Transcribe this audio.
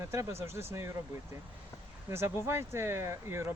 Не треба завжди з нею робити. Не забувайте і робити.